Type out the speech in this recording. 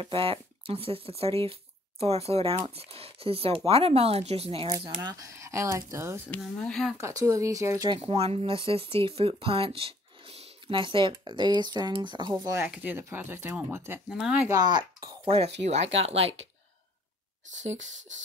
But this is the 34 fluid ounce. This is the watermelon juice in Arizona. I like those. And then I have got two of these here to drink one. This is the fruit punch. And I saved these things. Hopefully I could do the project I want with it. And I got quite a few. I got like 6,